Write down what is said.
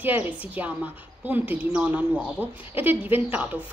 Cantiere si chiama Ponte di Nona Nuovo ed è diventato